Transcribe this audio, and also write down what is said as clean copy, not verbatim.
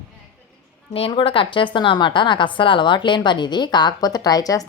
నేను కూడా కట్ చేస్తున్నా అన్నమాట. నాకు అస్సలు అలవాటు లేని పని ఇది, కాకపోతే ట్రై చేస్తాను.